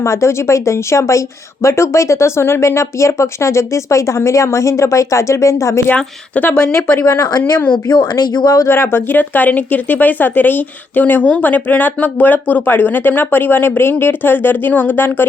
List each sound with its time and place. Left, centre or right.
0.0 s speech: left
5.9 s speech: left
8.1 s speech: left
8.6 s speech: left